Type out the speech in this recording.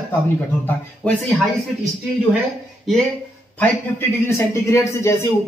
अपनी कठोरता। वैसे ही high speed steel जो है ये 550 डिग्री सेंटीग्रेड से जैसे।